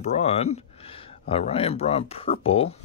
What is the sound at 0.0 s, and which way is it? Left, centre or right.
Speech, centre.